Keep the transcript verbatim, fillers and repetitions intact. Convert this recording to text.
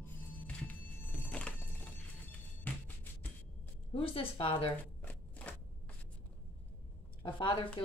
Who's this father? A father feels